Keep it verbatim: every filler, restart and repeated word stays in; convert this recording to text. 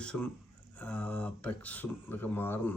പെക്സും ഇതൊക്കെ മാറുന്നുണ്ട്.